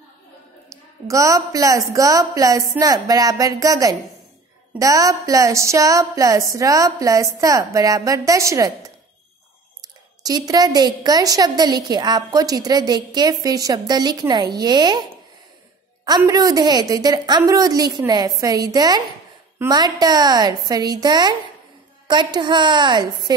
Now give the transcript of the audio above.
ग प्लस ग प्लस न बराबर गगन। The plus श प्लस र प्लस थ बराबर दशरथ। चित्र देखकर शब्द लिखे। आपको चित्र देख के फिर शब्द लिखना है। ये अमरूद है तो इधर अमरूद लिखना है, फिर इधर मटर, फिर इधर कटहल, फिर।